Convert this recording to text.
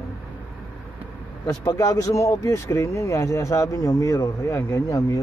Tapos pagka gusto mo off yung screen, yun nga, sinasabi nyo, mirror. Ayan, ganyan, mirror.